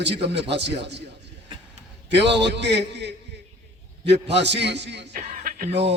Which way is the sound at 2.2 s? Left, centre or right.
Right.